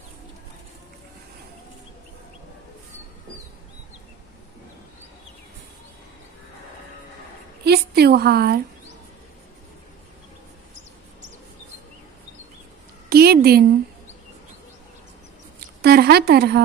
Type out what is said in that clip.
इस त्योहार के दिन तरह तरह।